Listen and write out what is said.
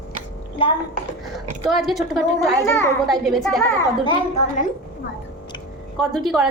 তো আজকে ছোট্টখাট্ট একটু আয়োজন করবো, তাই ভেবেছি দেখা যাক কতদূর কি করা।